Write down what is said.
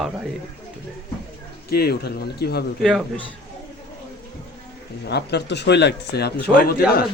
কে উঠালো, মানে কিভাবে উঠালো? কে অফিস। আপনার তো সই লাগছে, আপনি সভাপতি না?